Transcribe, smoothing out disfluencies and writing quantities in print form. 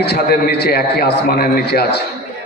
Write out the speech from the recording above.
ছাদের নিচে, একই আসমানের নিচে আছে।